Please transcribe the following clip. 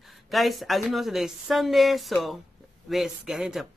Guys, as you know, today is Sunday, so we're getting to